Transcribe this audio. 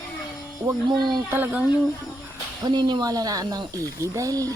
Huwag mong talagang yung paniniwala na ng igi dahil.